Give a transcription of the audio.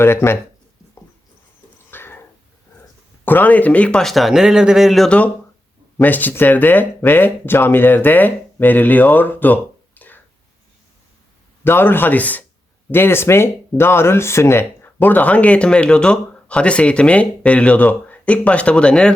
Öğretmen. Kur'an eğitimi ilk başta nerelerde veriliyordu? Mescitlerde ve camilerde veriliyordu. Darül Hadis. Diğer ismi Darül Sünne. Burada hangi eğitim veriliyordu? Hadis eğitimi veriliyordu. İlk başta bu da nerede?